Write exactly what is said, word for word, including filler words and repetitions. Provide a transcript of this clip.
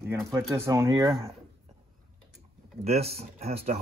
You're gonna put this on here. This has to